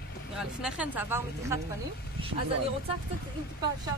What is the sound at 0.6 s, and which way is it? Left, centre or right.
A woman's voice, centre.